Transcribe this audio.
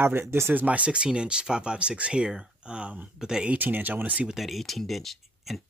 This is my 16-inch 556 here, but that 18-inch, I want to see what that 18-inch